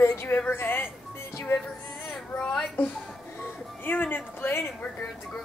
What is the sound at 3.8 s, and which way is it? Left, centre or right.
Speech, left.